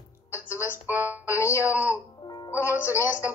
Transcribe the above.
Să vă spun, eu vă mulțumesc.